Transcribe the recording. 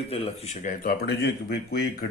રીતે લખી શકાય? તો આપણે જોઈએ કે ભાઈ, કોઈ એક.